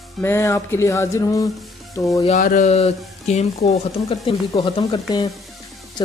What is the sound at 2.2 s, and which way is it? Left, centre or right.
A woman's voice, left.